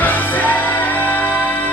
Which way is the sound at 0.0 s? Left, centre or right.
Left.